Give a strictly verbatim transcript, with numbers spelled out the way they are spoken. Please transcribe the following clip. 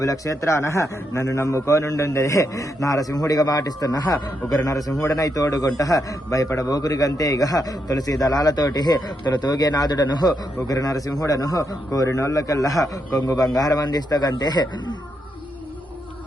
క్షేత్రాన నన్ను నమ్ముకోనుండుండే నారసింహుడిగా మాటిస్తున్నా ఉగ్ర నరసింహుడనై తోడుగుంట భయపడబోకురి గంతేగా తులసి దళాలతోటి తొలతూగే నాదుడను ఉగ్ర నరసింహుడను కోరినోళ్ళకల్లా కొంగు బంగారం అందిస్తగంతే.